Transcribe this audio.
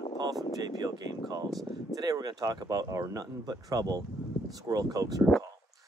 Paul from JPO Game Calls. Today we're going to talk about our Nuttin' But Trouble squirrel coaxer call.